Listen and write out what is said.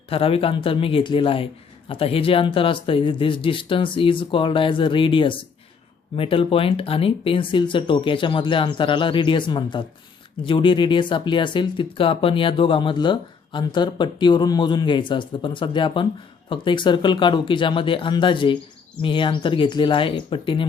ठराविक अंतर मी घेतलेलं आहे. आता हे जे अंतर असतं, this distance is called as a radius. Metal point आणि पेन्सिलचं टोक याच्यामधल्या अंतराला रेडियस म्हणतात. जेवढी रेडियस आपली असेल, तितकं आपण या दोघांमधलं अंतर पट्टीवरून मोजून घ्यायचं असतं. पण सध्या आपण फक्त एक सर्कल काढू की ज्यामध्ये अंदाजे मी हे अंतर घेतलेलं आहे पट्टीने.